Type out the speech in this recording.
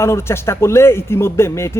চেষ্টা করলে ইতিমধ্যে মেয়েটির